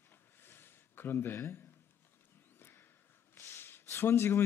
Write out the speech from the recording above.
그런데 수원지검의